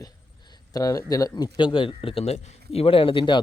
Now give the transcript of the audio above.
ഇത്രയാണ് ഇതിന് മുറ്റം എടുക്കുന്നത്. ഇവിടെയാണ് ഇതിന്റെ.